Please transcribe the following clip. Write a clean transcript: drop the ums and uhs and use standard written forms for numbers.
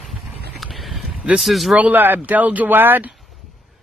This is Rola Abdeljawad.